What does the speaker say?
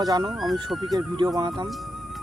জানো আমি শফিকের ভিডিও বানাতাম।